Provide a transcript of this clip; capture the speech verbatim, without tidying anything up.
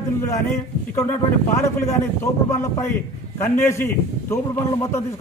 కానీ ఇక్కడ ఉన్నటువంటి పాలకులు కానీ తోపుడు బండ్లపై కన్నేసి తోపుడు బండ్లు మొత్తం తీసుకు.